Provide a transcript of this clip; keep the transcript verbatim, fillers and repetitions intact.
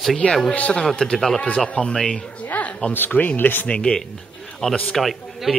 So yeah, we sort of have the developers up on the Yeah. on screen listening in on a Skype video.